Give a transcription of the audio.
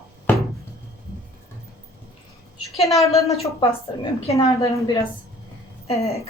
Şu kenarlarına çok bastırmıyorum. Kenarlarını biraz.